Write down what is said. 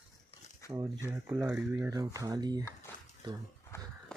और जो है कुल्हाड़ी वगैरह उठा ली है। तो।